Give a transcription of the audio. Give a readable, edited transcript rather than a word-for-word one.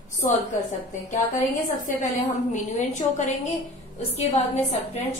Solve कर सकते हैं। क्या करेंगे, सबसे पहले हम मिनुएंड शो करेंगे, उसके बाद में सबट्रेंड।